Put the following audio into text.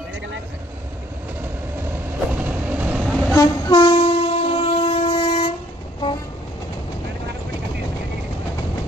(no speech)